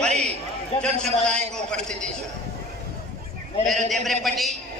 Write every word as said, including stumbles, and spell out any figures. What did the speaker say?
भरि जनसमुदायको उपस्थिति छ। मेरो देब्रेपट्टि।